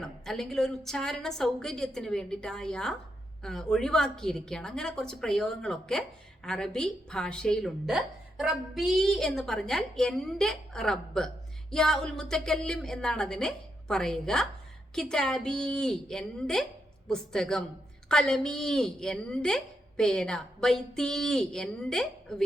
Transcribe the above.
അല്ലെങ്കിൽ ഒരു ഉച്ചാരണ സൗകര്യത്തിന് വേണ്ടിയിട്ട് ആ യാ ഒഴിവാക്കിയിരിക്കുകയാണ്. അങ്ങനെ കുറച്ച് പ്രയോഗങ്ങളൊക്കെ അറബി ഭാഷയിലുണ്ട്. റബ്ബി എന്ന് പറഞ്ഞാൽ എന്റെ റബ്ബ്, യാ ഉൽ മുത്തക്കല്ലിം എന്നാണ് അതിനെ പറയുക. കിതാബി എന്റെ പുസ്തകം, കലമി എന്റെ പേന, ബൈത്തി എന്റെ